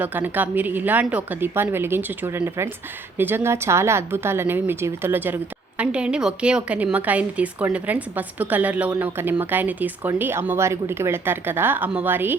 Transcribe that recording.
కనుక మీరు ఇలాంటి ఒక దీపాన్ని వెలిగించి చూడండి ఫ్రెండ్స్. నిజంగా చాలా అద్భుతాలు అనేవి మీ జీవితంలో జరుగుతాయి. అంటే అండి, ఒకే ఒక నిమ్మకాయని తీసుకోండి ఫ్రెండ్స్. పసుపు కలర్లో ఉన్న ఒక నిమ్మకాయని తీసుకోండి. అమ్మవారి గుడికి వెళతారు కదా, అమ్మవారి